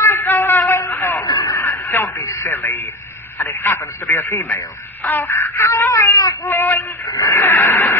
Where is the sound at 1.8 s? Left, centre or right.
Left.